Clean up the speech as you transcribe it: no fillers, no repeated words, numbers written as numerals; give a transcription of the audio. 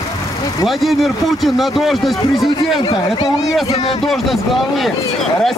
Владимир Путин на должность президента. Это урезанная должность главы.